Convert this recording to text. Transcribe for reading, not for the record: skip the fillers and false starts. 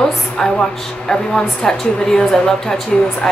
I watch everyone's tattoo videos. I love tattoos.